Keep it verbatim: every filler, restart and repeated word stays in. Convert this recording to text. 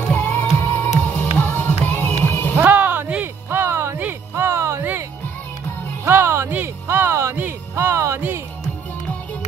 허니 허니 허니 허니 허니 허니.